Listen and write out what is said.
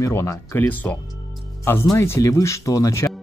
Мирона – колесо. А знаете ли вы, что начало